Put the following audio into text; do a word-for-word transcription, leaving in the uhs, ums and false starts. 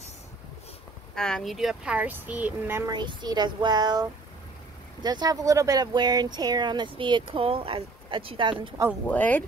Um, you do have power seat, memory seat as well. It does have a little bit of wear and tear on this vehicle as a two thousand twelve would.